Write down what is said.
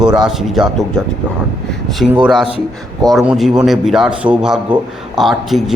রাশির জাতক জাতিকা হন। সিংহ রাশি কর্মজীবনে বিরাট সৌভাগ্য, আর্থিক।